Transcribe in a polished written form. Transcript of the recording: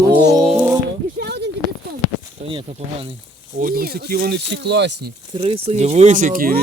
О, І ще один під листком. Та ні, то поганий. О, дивись, які вони всі класні. Три синячка. Дивись, які.